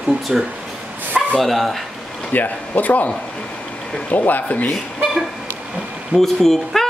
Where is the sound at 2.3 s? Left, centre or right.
Left.